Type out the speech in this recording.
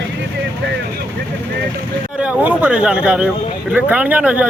اوہنوں پریشان کر رہے ہو، کھانیاں نشہ۔